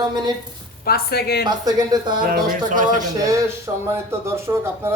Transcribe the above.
Minute 5 second. 5 সেকেন্ডে তার 10টা খাওয়া শেষ। সম্মানিত দর্শক, আপনারা।